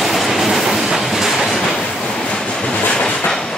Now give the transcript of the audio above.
(no speech)